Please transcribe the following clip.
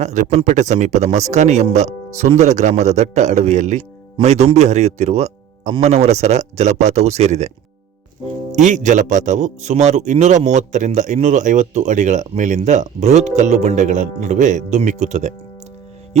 ರಿಪ್ಪನ್ಪೇಟೆ ಸಮೀಪದ ಮಸ್ಕಾನಿ ಎಂಬ ಸುಂದರ ಗ್ರಾಮದ ದಟ್ಟ ಅಡವಿಯಲ್ಲಿ ಮೈದುಂಬಿ ಹರಿಯುತ್ತಿರುವ ಅಮ್ಮನವರ ಸರ ಜಲಪಾತವೂ ಸೇರಿದೆ. ಈ ಜಲಪಾತವು ಸುಮಾರು 230ರಿಂದ 250 ಅಡಿಗಳ ಮೇಲಿಂದ ಬೃಹತ್ ಕಲ್ಲು ಬಂಡೆಗಳ ನಡುವೆ ಧುಮ್ಮಿಕ್ಕುತ್ತದೆ. ಈ